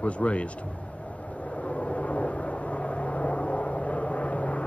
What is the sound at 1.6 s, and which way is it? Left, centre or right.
Vehicle, left.